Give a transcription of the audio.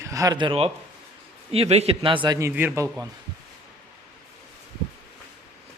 Гардероб і вихід на задній двір, балкон.